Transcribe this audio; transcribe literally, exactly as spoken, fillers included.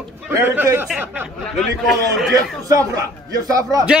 Heritage. Let me call on Jeff Safra. Jeff Safra. Jeff.